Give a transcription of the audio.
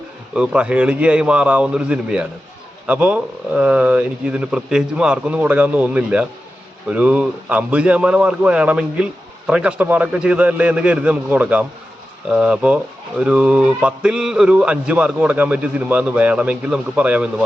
പ്രഹേളികയായി മാറാവുന്നൊരു സിനിമയാണ്. അപ്പോൾ എനിക്കിതിന് പ്രത്യേകിച്ച് മാർക്കൊന്നും കൊടുക്കാൻ തോന്നുന്നില്ല. ഒരു 50% മാർക്ക് വേണമെങ്കിൽ ഇത്രയും കഷ്ടപ്പാടൊക്കെ ചെയ്തതല്ലേ എന്ന് കരുതി നമുക്ക് കൊടുക്കാം. അപ്പോൾ ഒരു 10-ൽ ഒരു 5 മാർക്ക് കൊടുക്കാൻ പറ്റിയ സിനിമ എന്ന് വേണമെങ്കിൽ നമുക്ക് പറയാമെന്ന്.